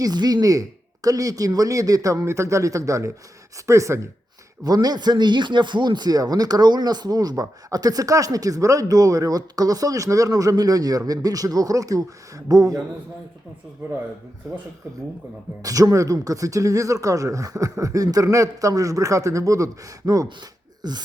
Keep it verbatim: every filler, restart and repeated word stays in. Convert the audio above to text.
З війни, каліки, інваліди там і так далі, і так далі. Списані. Вони, це не їхня функція, вони караульна служба. А ТЦКшники збирають долари. От Колосович, мабуть, вже мільйонер. Він більше двох років був. Я не знаю, хто там що збирає. Це ваша така думка, напевно. Це що моя думка? Це телевізор каже. Інтернет, там же ж брехати не будуть. Ну,